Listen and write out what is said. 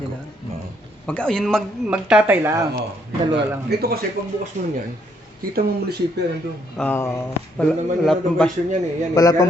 Oo. Magtatay lang. Oo. Dalawa lang. Ito kasi pagbukas mo niyan, kita mo munisipyo nandun. Oo. Wala, wala Doon naman yung pang renovation yan eh. Yan eh. Wala pang.